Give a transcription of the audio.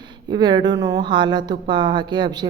ಇವೆರಡೂ ಹಾಲು ತುಪ್ಪ ಹಾಕಿ ಅಭಿಷೇಕ.